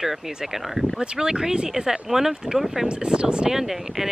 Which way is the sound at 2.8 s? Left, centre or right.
Right.